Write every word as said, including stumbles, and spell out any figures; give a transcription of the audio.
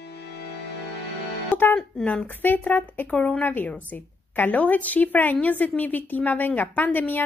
Bota nën kthetrat e koronavirusit. Kalohet shifra e njëzet mijë viktimave nga pandemia.